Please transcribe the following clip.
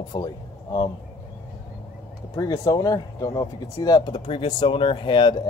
Hopefully. The previous owner, don't know if you can see that, but the previous owner had